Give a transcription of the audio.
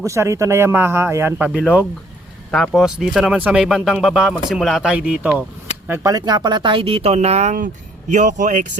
Siya rito na Yamaha, ayan, pabilog. Tapos dito naman sa may bandang baba, magsimula tayo dito. Nagpalit nga pala tayo dito ng Yoko X.